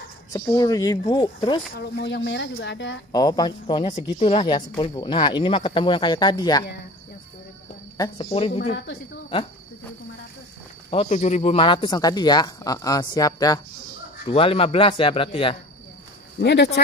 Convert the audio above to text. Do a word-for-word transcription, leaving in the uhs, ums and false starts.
sepuluh ribu. Terus? Kalau mau yang merah juga ada. Oh, pokoknya segitulah ya, sepuluh ribu. Nah, ini mah ketemu yang kayak tadi ya. Iya, yang sepuluh ribuan. Eh, sepuluh ribu juga. tujuh ribu lima ratus itu. Hah? tujuh ribu lima ratus. Oh, tujuh ribu lima ratus yang tadi ya. Uh, uh, siap dah. dua lima belas ya berarti ya. Ya. Ini ada.